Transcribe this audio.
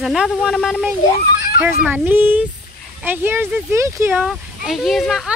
Another one of my minions. Here's my niece. And here's Ezekiel. And here's my